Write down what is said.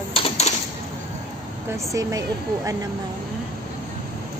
Kasi may upuan naman.